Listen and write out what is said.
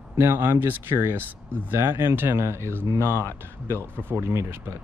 Now, I'm just curious, that antenna is not built for 40 meters, but